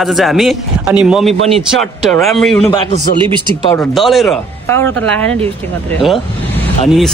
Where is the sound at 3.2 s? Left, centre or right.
Centre.